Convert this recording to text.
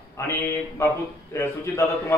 आणि बापू, सुचित दादा, तुम्हाला.